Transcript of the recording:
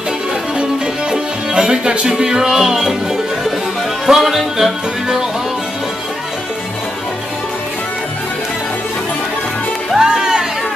I think that should be wrong. Promenade that pretty girl home.